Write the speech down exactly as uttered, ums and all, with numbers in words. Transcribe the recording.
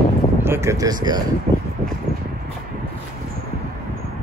Look at this guy.